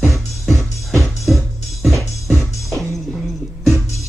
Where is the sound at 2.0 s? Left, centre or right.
Left.